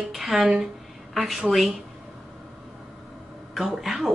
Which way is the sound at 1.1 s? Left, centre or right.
Centre.